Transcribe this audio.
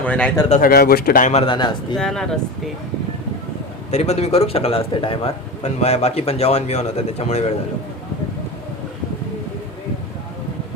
नाहीतर तर सगळ्या गोष्टी टायमार जाणार असती. जाणार असते. तरी पण तुम्ही करू शकला असते टायमार, पण बाकी पण जेवण बिवण होतं, त्याच्यामुळे वेळ झालो.